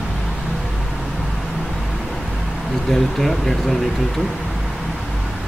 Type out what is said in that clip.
Is delta greater than or equal to.